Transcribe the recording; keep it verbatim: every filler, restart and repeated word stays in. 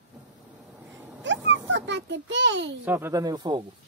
Deixa eu soprar também. Sopra também o fogo.